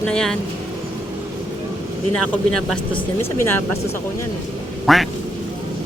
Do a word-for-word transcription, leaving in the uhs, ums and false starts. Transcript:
Na yan. Hindi na ako binabastos niya. Minsan binabastos ako niyan eh.